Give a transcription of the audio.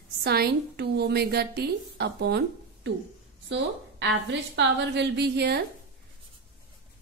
Sine 2 omega t upon 2. So average power will be here.